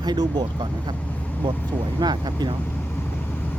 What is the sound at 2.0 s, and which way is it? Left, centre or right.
Speech, right.